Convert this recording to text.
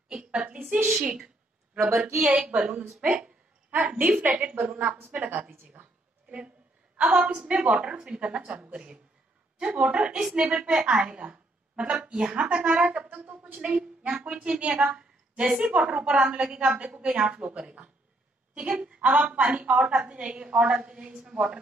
एक पतली सी sheet rubber की या एक बलून उसमें, हाँ, डिफ्लेटेड बलून आप उसमें लगा दीजिएगा। क्लियर? अब आप इसमें वाटर फिल करना चालू करिए। जब वाटर इस लेवल पे आएगा, मतलब यहाँ तक आ रहा है तब तक तो कुछ नहीं, यहाँ कोई चीज नहीं आएगा। जैसे ही वाटर ऊपर आने लगेगा आप देखोगे यहाँ फ्लो करेगा। ठीक है, अब आप पानी और डालते जाइए और डालते जाइए, इसमें वाटर।